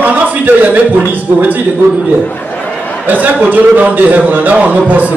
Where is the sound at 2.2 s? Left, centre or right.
Left.